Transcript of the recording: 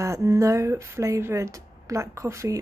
No flavoured black coffee.